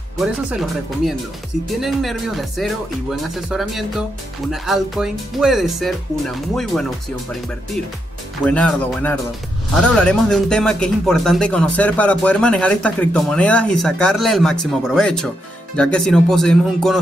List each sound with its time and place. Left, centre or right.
0.2 s speech: centre
8.5 s speech: centre